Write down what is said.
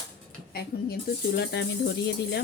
এখন কিন্তু চুলাটা আমি ধরিয়ে দিলাম।